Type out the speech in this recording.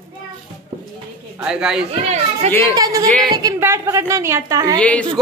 Hi guys, ये लेकिन bat पकड़ना नहीं आता है। ये इसको।